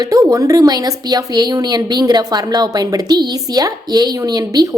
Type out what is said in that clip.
To 1 minus P of A union பிங்கிற ஃபார்முலாவை பயன்படுத்தி ஈஸியாக A union B.